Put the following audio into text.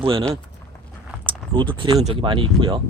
부에는 로드킬의 흔적이 많이 있고요.